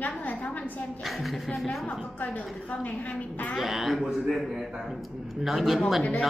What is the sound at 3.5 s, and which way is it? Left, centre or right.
Speech, centre.